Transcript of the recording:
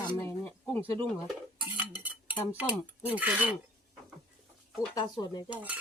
ตำอะไรเนี่ยกุ้งสะดุ้งเหรอ ตำส้มกุ้งสะดุ้ง อุตาสวดเนี่ยเจ้า